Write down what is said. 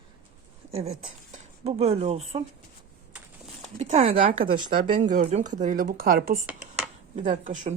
Evet. Bu böyle olsun. Bir tane de arkadaşlar, ben gördüğüm kadarıyla bu karpuz. Bir dakika şunu.